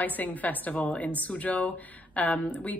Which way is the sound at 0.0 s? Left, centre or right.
Left.